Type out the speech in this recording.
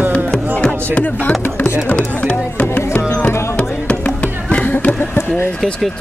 Er hat schöne Backen. Qu'est-ce que